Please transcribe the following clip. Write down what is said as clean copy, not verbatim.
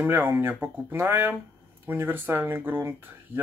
Земля у меня покупная, универсальный грунт.